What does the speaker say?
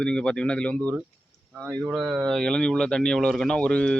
நீங்கள் பார்த்தீங்கன்னா இதில் வந்து ஒரு இதோட இளநீ உள்ள தண்ணி எவ்வளோ இருக்குன்னா ஒரு.